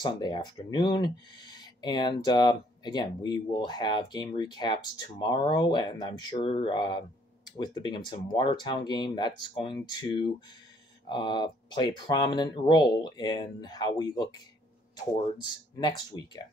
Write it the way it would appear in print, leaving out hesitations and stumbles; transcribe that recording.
Sunday afternoon. And again, we will have game recaps tomorrow, and I'm sure with the Binghamton-Watertown game, that's going to play a prominent role in how we look towards next weekend.